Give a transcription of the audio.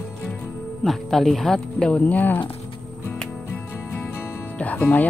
Nah, kita lihat daunnya sudah lumayan.